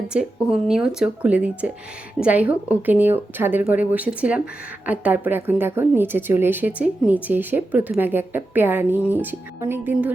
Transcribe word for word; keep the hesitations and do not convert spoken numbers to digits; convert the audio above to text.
অমনিও চোখ খুলে দিচ্ছে। যাই হোক, ওকে নিয়ে ছাদের ঘরে বসেছিলাম। আর তারপর এখন দেখো নিচে চলে এসেছি। নিচে এসে প্রথমে আগে একটা পেয়ারা নিয়ে নিয়েছি। অনেক দিন ধরে।